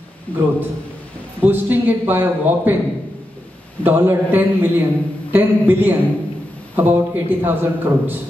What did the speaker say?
Growth, boosting it by a whopping $10 million, 10 billion, about 80,000 crores.